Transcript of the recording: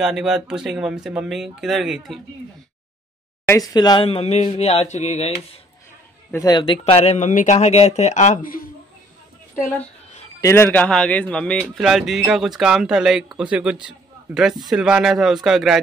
आने के बाद पूछ लेंगे मम्मी से, मम्मी किधर गई थी। गाइस फिलहाल मम्मी भी आ चुकी है गाइस, जैसा आप देख पा रहे हैं। मम्मी कहाँ गए थे आप? टेलर कहाँ गए मम्मी? फिलहाल दीदी का कुछ काम था, लाइक उसे कुछ ड्रेस सिलवाना था, उसका।